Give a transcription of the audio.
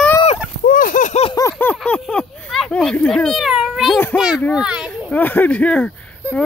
I think you need to erase that one. Oh dear.